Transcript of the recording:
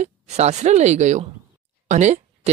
સાસરે લઈ ગયો અને.